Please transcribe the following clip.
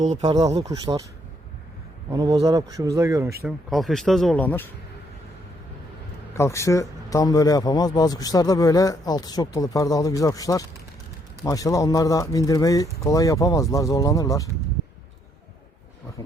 Dolu perdahlı kuşlar. Onu bozarap kuşumuzda görmüştüm. Kalkışta zorlanır. Kalkışı tam böyle yapamaz. Bazı kuşlar da böyle altı çok dolu perdahlı güzel kuşlar. Maşallah onlar da bindirmeyi kolay yapamazlar, zorlanırlar. Bakın.